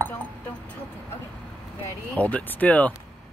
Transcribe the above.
Don't tilt it. Okay. Ready? Hold it still.